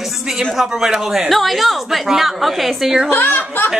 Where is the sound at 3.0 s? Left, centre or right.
Left.